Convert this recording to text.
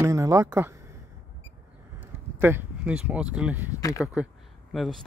Laka, te nismo otkrili nikakve nedostatke.